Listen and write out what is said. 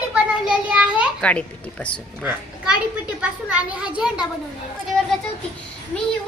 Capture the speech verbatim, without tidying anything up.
बनवलेली आहे. काडीपेटीपासून, बरं. काडीपेटीपासून आणि हा झेंडा बनवलेला आहे. वर्ग चौथी. मी ही.